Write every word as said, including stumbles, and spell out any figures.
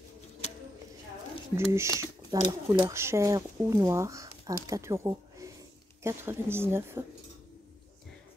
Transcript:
Du, alors couleur chair ou noir à quatre euros quatre-vingt-dix-neuf.